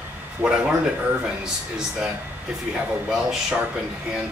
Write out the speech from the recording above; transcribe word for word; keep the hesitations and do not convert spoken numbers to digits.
What I learned at Irvin's is that if you have a well-sharpened hand